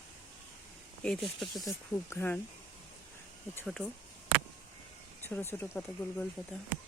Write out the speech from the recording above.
এই তেজপাতাটা খুব ঘ্রাণ, ছোট ছোট ছোট পাতা, গোল গোল পাতা।